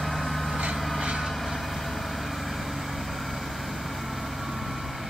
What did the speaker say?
(no speech)